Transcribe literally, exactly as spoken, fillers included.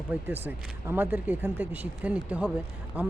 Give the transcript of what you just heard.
পাইতেছে। আমাদেরকে এখান থেকে শিক্ষা নিতে হবে। আমরা।